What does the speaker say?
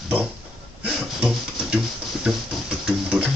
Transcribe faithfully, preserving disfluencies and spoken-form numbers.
Bum, bum, ba-dum, ba-dum, ba-dum, ba-dum.